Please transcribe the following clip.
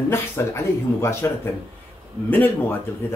نحصل عليه مباشرة من المواد الغذائية.